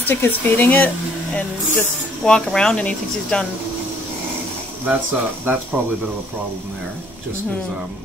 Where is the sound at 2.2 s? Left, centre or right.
Centre.